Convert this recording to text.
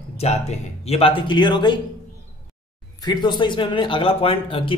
जाते हैं। ये बातें क्लियर हो गई। फिर दोस्तों इसमें हमने अगला पॉइंट की